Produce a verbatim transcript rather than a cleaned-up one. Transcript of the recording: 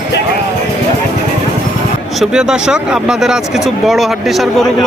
সুপ্রিয় দর্শক, আপনাদের আজ কিছু বড় হাড্ডিসার গরুগুলো।